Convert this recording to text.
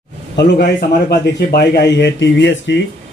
Hello guys, हमारे पास देखिए bike आई है TVS की।